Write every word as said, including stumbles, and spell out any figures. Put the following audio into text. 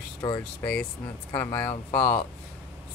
storage space, and it's kind of my own fault.